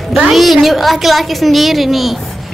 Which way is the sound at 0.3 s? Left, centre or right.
Centre.